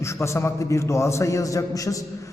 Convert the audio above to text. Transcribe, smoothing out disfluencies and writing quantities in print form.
3 basamaklı bir doğal sayı yazacakmışız.